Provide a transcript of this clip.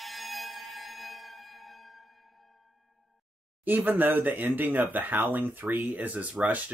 Even though the ending of The Howling 3 is as rushed